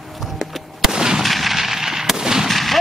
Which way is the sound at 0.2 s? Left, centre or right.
Centre.